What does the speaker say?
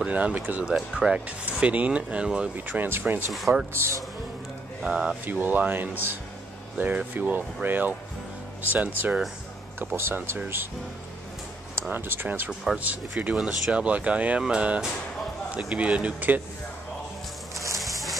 Put it on because of that cracked fitting, and we'll be transferring some parts, fuel lines there, fuel rail, sensor, a couple sensors. Just transfer parts. If you're doing this job like I am, they give you a new kit.